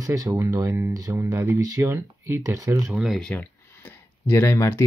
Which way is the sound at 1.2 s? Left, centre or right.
Right.